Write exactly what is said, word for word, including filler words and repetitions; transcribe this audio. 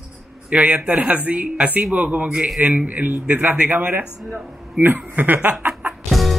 Y voy a estar así, así como que en, en- detrás de cámaras. No. No.